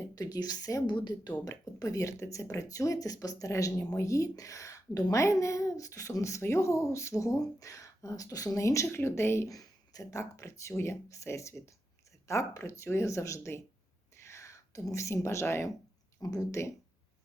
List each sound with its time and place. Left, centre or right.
0.2 s speech: left
0.9 s speech: left
1.5 s speech: left
9.5 s speech: left